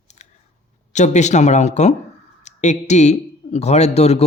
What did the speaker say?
24 নম্বর অঙ্ক, একটি ঘরের দৈর্ঘ্য।